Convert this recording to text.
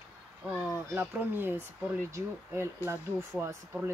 La première, c'est pour les Dieu, et la deux fois, c'est pour les